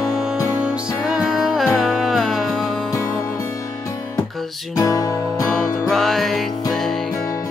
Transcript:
Sound. 'Cause you know all the right things.